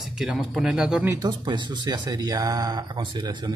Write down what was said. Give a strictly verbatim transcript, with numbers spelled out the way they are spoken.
Si queremos ponerle adornitos, pues eso ya sería a consideración.